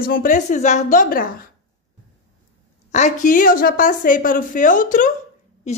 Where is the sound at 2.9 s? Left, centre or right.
Left.